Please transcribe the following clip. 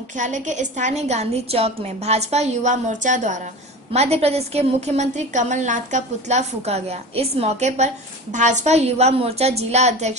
मुख्यालय के स्थानीय गांधी चौक में भाजपा युवा मोर्चा द्वारा मध्य प्रदेश के मुख्यमंत्री कमलनाथ का पुतला फूका गया। इस मौके पर भाजपा युवा मोर्चा जिला अध्यक्ष।